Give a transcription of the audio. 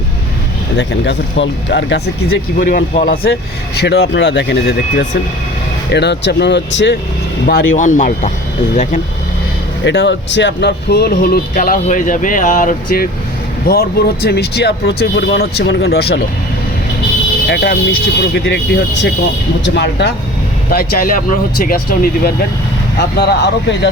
দেখেন গাছের ফল, আর গাছে কি যে কী পরিমাণ ফল আছে সেটাও আপনারা দেখেন। এই যে দেখতে পাচ্ছেন, এটা হচ্ছে আপনার হচ্ছে বারি ওয়ান মালটা। এই যে দেখেন, এটা হচ্ছে আপনার ফুল হলুদ কালার হয়ে যাবে, আর হচ্ছে ভরপুর হচ্ছে মিষ্টি, আর প্রচুর পরিমাণ হচ্ছে মনে করেন রসালো। এটা মিষ্টি প্রকৃতির একটি হচ্ছে মালটা। তাই চাইলে আপনারা হচ্ছে গাছটাও নিতে পারবেন। আপনারা আরও পেয়ে যাচ্ছেন।